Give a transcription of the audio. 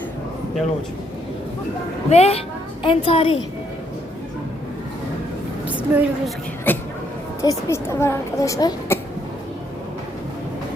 Gel babacığım. Ve entari. Böyle gözüküyor. Tespih de var arkadaşlar.